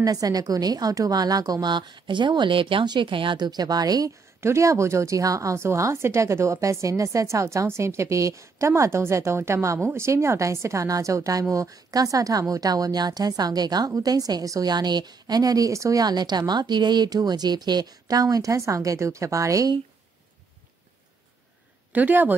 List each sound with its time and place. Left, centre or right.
0.0 s a woman's voice: right
4.4 s a woman's voice: right
21.9 s speech: right